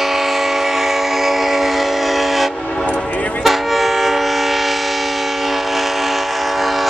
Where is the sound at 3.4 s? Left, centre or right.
Centre.